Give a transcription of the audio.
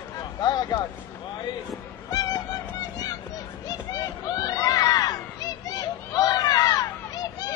Dai ragazzi!